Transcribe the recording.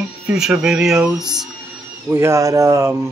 Future videos. We got